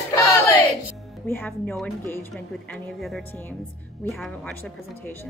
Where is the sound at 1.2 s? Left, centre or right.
Centre.